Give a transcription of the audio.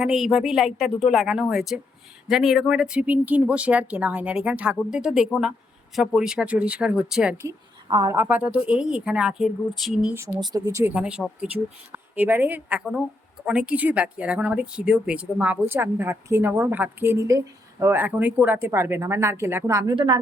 এখানে এইভাবেই লাইটটা দুটো লাগানো হয়েছে। জানি এরকম একটা থ্রি পিন কিনবো, সে আর কেনা হয়নি। আর এখানে ঠাকুরদের তো দেখো না, সব পরিষ্কার টরিষ্কার হচ্ছে আর কি। আর আপাতত এই এখানে আখের গুড়, চিনি, সমস্ত কিছু এখানে সব কিছু। এবারে এখনও অনেক কিছুই বাকি। আর এখন আমাদের খিদেও পেয়েছে, তো মা বলছে আমি ভাত খেয়ে নেবো, ভাত খেয়ে নিলে এখন ওই কোড়াতে পারবে না, মানে নারকেল। এখন আমিও তো।